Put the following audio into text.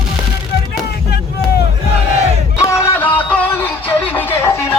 కోలలాతోని చెలిమి చేసిన.